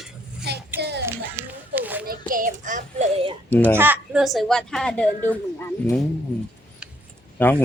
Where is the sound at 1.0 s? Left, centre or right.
Centre.